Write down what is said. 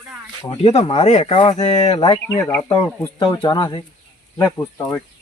ઘોટીએ તો મારે એકાવા છે, લાયક નહીં જાતા હોય, પૂછતા હોય ચાના છે, લે પૂછતા હોય.